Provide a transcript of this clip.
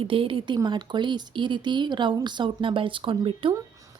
ಇದೇ ರೀತಿ ಮಾಡ್ಕೊಳ್ಳಿ. ಈ ರೀತಿ ರೌಂಡ್ ಸೌಟನ್ನ ಬಳಸ್ಕೊಂಡ್ಬಿಟ್ಟು.